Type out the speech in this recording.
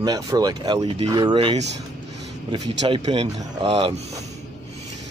Meant for like LED arrays, but if you type in